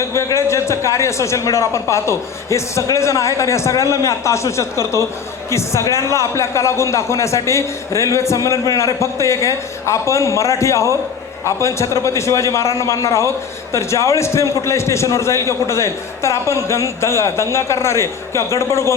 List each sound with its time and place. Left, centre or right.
0.0 s a man's voice: left